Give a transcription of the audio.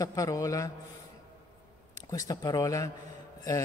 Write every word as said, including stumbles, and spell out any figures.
Parola, questa parola.